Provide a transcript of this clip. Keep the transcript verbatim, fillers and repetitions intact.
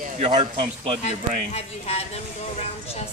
Your heart pumps blood to your brain. Have you had them go around chest?